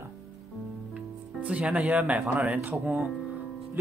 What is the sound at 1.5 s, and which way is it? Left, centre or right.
Speech, right.